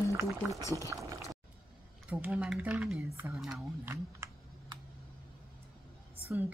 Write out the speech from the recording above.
순두부찌개. 두부 만들면서 나오는.